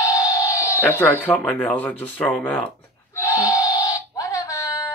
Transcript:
After I cut my nails, I just throw them out. Whatever.